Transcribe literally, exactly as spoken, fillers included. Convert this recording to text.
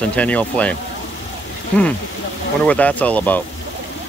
Centennial Flame. Hmm, wonder what that's all about.